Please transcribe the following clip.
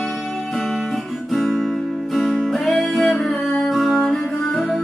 Wherever I wanna go.